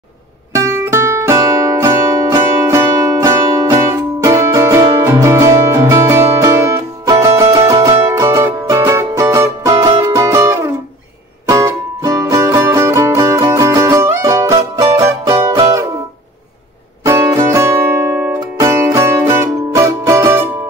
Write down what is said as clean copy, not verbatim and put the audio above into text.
(no speech)